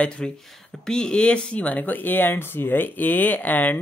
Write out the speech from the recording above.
3। पिएसी भनेको A and C है, A and.